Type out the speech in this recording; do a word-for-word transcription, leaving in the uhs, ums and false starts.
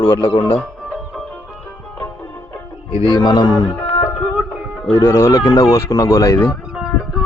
వడ్లకొండ. ఇది మనం ఇరవై రోజుల కింద పోసుకున్న గోల ఇది.